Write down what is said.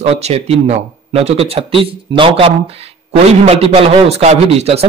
और 6 3 9, 9 चौके 36, 9 का कोई भी मल्टीपल हो उसका भी डिजिटल सम।